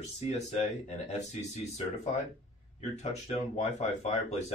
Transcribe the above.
CSA and FCC certified, your Touchstone Wi-Fi fireplace